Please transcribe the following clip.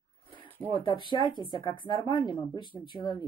Вот, общайтесь как с нормальным обычным человеком.